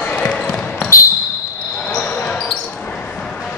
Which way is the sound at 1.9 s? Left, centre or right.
Centre.